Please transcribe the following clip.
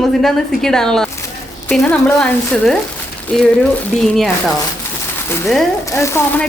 ക്രിസ്മസിന്റെ അന്ന് സിക്ക് ഇടാനുള്ള. പിന്നെ നമ്മൾ വാങ്ങിച്ചത് ഈ ഒരു ബീനിയാട്ടോ. ഇത് കോമൺ.